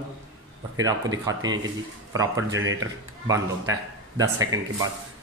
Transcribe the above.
और फिर आपको दिखाते हैं कि जी प्रॉपर जनरेटर बंद होता है 10 सेकंड के बाद।